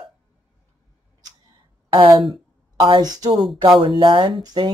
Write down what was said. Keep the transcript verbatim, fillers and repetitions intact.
Um, I still go and learn things.